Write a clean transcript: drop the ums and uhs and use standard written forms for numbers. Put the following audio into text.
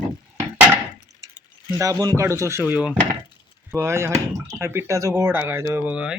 दाबून काढूचो शेवयो. हय हय हय, पिठाचो गोळ टाकायचो बघा.